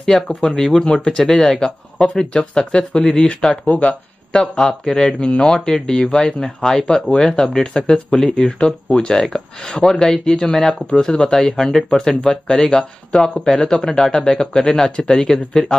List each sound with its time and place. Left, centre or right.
0.4 s speech: centre
3.6 s speech: left
4.3 s speech: centre
8.5 s speech: left